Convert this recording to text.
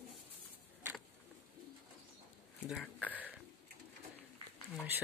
Так. Ну.